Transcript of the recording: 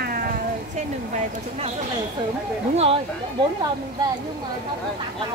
Trên đường về có chỗ nào cho về sớm? Đúng rồi, 4 giờ mình về nhưng mà.